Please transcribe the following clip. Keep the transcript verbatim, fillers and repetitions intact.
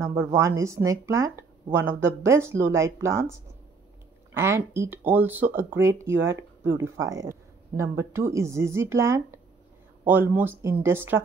Number one is snake plant, one of the best low light plants, and it also a great air purifier. Number two is Z Z plant, almost indestructible.